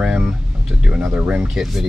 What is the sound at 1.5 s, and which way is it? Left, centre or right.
Speech, centre.